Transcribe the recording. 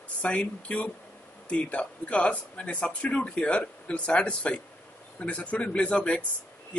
Sine cube theta, because when I substitute here, it will satisfy. When I substitute in place of x,